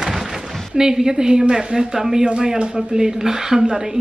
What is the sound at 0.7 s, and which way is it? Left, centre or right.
A woman's voice, centre.